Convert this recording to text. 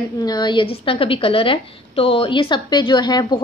या जिस तरह का भी कलर है, तो ये सब पे जो है बहुत।